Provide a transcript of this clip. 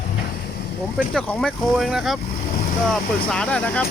ผมเป็นเจ้าของแมคโครเองนะครับ ก็ปรึกษาได้นะครับ